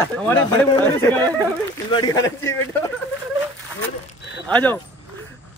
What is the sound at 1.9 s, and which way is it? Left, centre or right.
Speech, centre.